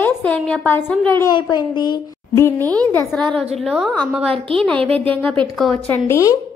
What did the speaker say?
సేమియా పాయసం రెడీ అయిపోయింది. దీన్ని దసరా రోజుల్లో అమ్మవారికి నైవేద్యంగా పెట్టుకోవచ్చండి.